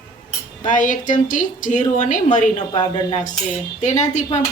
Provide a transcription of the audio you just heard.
બા 1 ચમચી જીરું અને મરીનો પાવડર નાખશે, તેનાથી પણ.